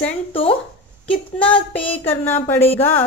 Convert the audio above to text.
तो कितना पे करना पड़ेगा?